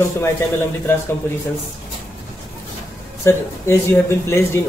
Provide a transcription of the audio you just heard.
Welcome to my channel Amritraj Compositions. Sir, as you have been placed in